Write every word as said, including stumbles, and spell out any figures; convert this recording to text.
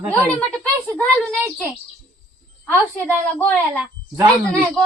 एवढे मोठे पैसे घालून यायचे औषधाला, गोळ्याला. जाणून खायचं नाही.